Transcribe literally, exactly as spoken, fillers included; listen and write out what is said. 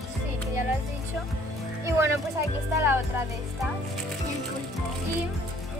Sí, que ya lo has dicho. Y bueno, pues aquí está la otra de estas. Y